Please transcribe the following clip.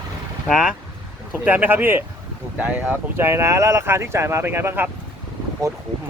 นะ ถูกใจไหมครับพี่ ถูกใจครับ ถูกใจนะ แล้วราคาที่จ่ายมาเป็นไงบ้างครับ โคตรคุ้ม